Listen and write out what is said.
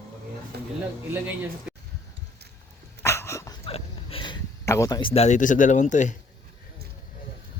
Ilagay niya sa Takot ang isda dito sa dalawang to eh.